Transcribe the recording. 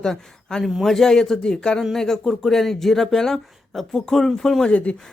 आणि मजा येत होती, कारण नाही का कुरकुरे आणि जिरा प्यायला फुल फुल मजा येते.